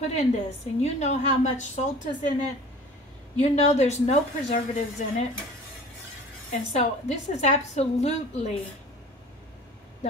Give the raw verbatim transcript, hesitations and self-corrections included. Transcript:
Put in this, and you know how much salt is in it. You know there's no preservatives in it. And so this is absolutely the